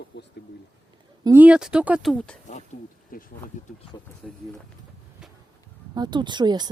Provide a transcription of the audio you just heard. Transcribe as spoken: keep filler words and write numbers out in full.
Хосты были. Нет, только тут. А тут, ты ж вроде тут что-то садила. А тут що я?